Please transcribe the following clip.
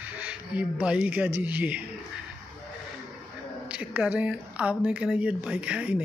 ये बाइक है जी, ये चेक कर रहे हैं, आपने कहना ये बाइक है ही नहीं।